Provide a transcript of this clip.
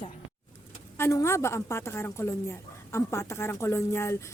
Ano nga ba ang patakarang kolonyal? Ang patakarang kolonyal